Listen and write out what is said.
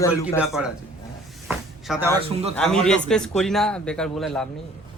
কি ব্যাপার আছে, সাথে আবার সুন্দর আমি রেস ফেস করি না, বেকার বলে লাভ নেই।